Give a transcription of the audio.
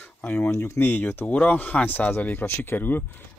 ami mondjuk 4-5 óra, hány százalékra sikerül.